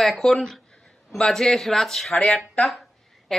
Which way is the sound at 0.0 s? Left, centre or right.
Centre.